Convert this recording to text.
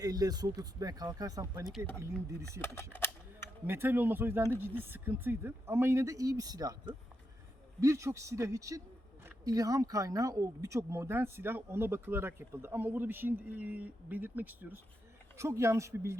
Elle soğukta tutmaya kalkarsan panikle elinin derisi yapışır. Metal olması o yüzden de ciddi sıkıntıydı. Ama yine de iyi bir silahtı. Birçok silah için ilham kaynağı oldu. Birçok modern silah ona bakılarak yapıldı. Ama burada bir şey belirtmek istiyoruz. Çok yanlış bir bilgi.